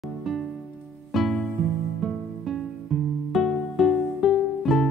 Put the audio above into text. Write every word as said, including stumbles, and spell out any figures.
(no speech)